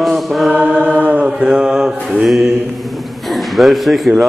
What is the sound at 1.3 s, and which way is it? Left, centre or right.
Mantra, centre.